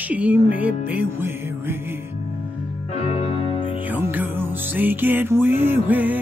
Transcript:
She may be weary, and young girls, they get weary.